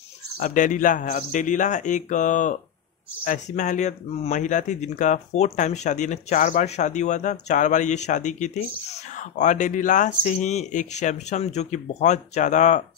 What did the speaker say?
अब डेलीला है। अब डेलीला एक ऐसी महिला थी जिनका 4 टाइम शादी, यानी 4 बार शादी हुआ था, 4 बार ये शादी की थी। और डेलीला से ही एक शमशम जो कि बहुत ज़्यादा